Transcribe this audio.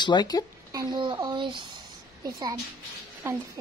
Like it? And will always be sad from the.